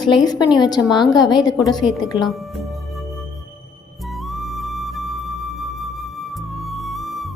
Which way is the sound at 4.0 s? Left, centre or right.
Centre.